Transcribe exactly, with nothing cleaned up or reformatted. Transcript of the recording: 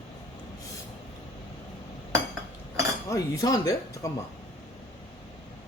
아, 이상한데? 잠깐만.